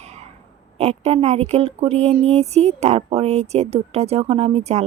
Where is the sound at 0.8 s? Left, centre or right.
Right.